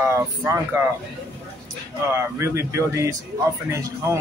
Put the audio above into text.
Franca really built this orphanage home.